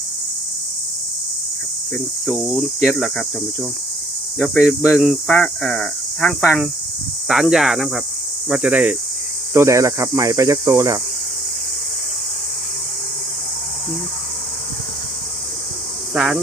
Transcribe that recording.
ครับเป็น07แล้วครับท่านผู้ชม เดี๋ยวไปเบิ่งฟ้า ทางฟัง สารยานะครับ ว่าจะได้ ตัวใดล่ะครับใหม่ไปจักโตแล้ว สาร